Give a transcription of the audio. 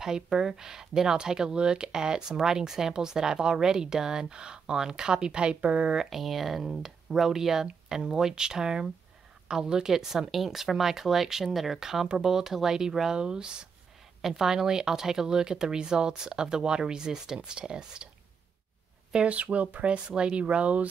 Paper. Then I'll take a look at some writing samples that I've already done on copy paper and Rhodia and Leuchtturm. I'll look at some inks from my collection that are comparable to Lady Rose. And finally, I'll take a look at the results of the water resistance test. Ferris Wheel Press Lady Rose.